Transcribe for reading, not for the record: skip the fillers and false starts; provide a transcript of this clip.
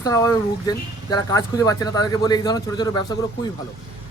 অভাবে ভুগছেন, যারা কাজ খুঁজে পাচ্ছে না, তাদেরকে বলে এই ধরনের ছোটো ছোটো ব্যবসাগুলো খুবই ভালো।